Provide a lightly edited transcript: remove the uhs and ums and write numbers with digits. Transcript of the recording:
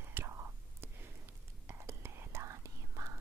Però L l'anima.